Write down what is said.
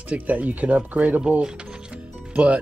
That you can upgradable, but